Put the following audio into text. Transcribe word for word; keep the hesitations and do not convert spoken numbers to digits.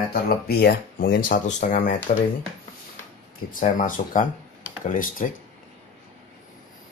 Meter lebih ya, mungkin satu setengah meter ini. Kita saya masukkan ke listrik.